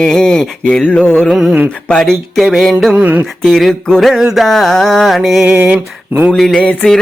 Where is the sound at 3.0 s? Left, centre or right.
Right.